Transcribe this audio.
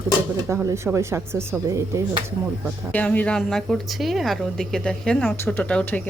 করে, তাহলে সবাই সাকসেস হবে, এটাই হচ্ছে মূল কথা। আমি রান্না করছি আর ওদিকে দেখেন আমার ছোটটা উঠে।